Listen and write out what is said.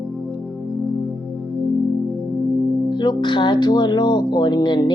ลูกค้าทั่วโลกโอนเงิน